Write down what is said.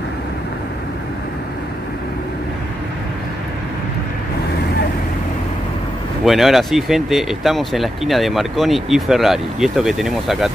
Bueno, ahora sí, gente, estamos en la esquina de Marconi y Ferrari. Y esto que tenemos acá